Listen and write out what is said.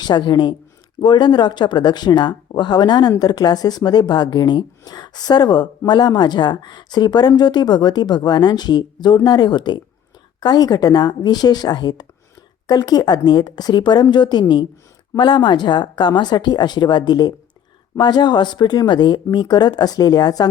घेणे, गोल्डन रॉकच्या प्रदक्षिणा व हवनानंतर क्लासेसमध्ये भाग घेणे सर्व मला माझ्या श्री परमज्योती भगवती भगवानांशी जोडणारे होते. काही घटना विशेष आहेत. कल्की आज्ञेत श्री परमज्योतींनी मला माझ्या कामासाठी आशीर्वाद दिले. माझ्या हॉस्पिटलमध्ये मी करत असलेल्या चांगल्या.